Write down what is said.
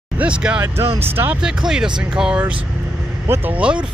This guy done stopped at Cleetus and Cars with the load